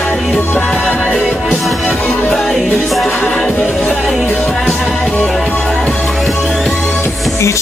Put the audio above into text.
Each.